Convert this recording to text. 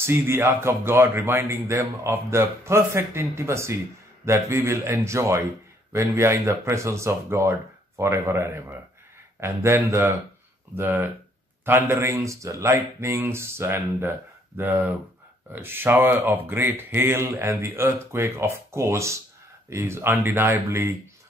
See the ark of God, reminding them of the perfect intimacy that we will enjoy when we are in the presence of God forever and ever. And then the thunderings, the lightnings, and the shower of great hail and the earthquake, of course, is undeniably